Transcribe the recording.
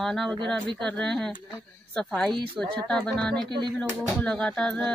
वगैरह भी कर रहे हैं। सफाई स्वच्छता बनाने के लिए भी लोगों को लगातार।